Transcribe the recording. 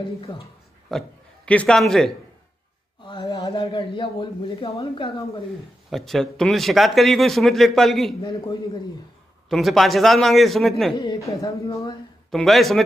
का। किस काम से? आधार कार्ड लिया, बोल मुझे क्या मालूम क्या काम करेंगे। अच्छा, तुमने शिकायत करी कोई सुमित लेखपाल की? मैंने कोई नहीं करी है। तुमसे 5,000 मांगे सुमित ने? एक पैसा भी नहीं मांगा है। तुम गए सुमित?